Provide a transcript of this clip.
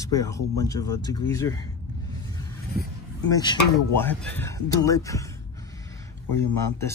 Spray a whole bunch of degreaser. Make sure you wipe the lip where you mount this.